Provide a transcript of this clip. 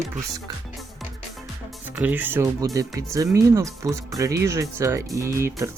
Впуск, скоріш всього, буде під заміну, впуск приріжеться і.